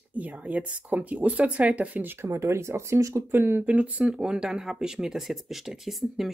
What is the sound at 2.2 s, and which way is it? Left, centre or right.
Speech, right.